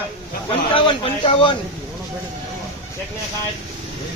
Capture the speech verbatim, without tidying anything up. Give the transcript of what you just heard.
પંચાવન પંચાવન. એકને સાઠ.